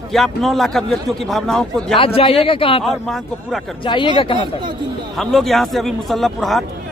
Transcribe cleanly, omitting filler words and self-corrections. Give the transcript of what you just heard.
कि आप 9 लाख अभ्यर्थियों की भावनाओं को ध्यान जाइएगा कहाँ और मांग को पूरा कर जाइएगा कहाँ तक? हम लोग यहाँ से अभी मुसल्लापुर हाट।